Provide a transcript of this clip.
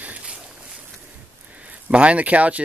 Behind the couch